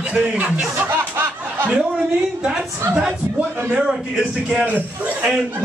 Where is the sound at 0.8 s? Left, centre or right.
Right.